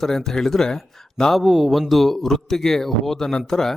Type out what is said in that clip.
ಅಂತ ಹೇಳಿದ್ರೆ, ನಾವು ಒಂದು ವೃತ್ತಿಗೆ ಹೋದ ನಂತರ.